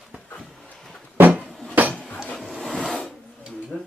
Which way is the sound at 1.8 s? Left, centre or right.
Right.